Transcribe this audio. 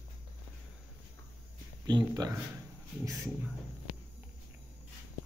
Pintar em cima.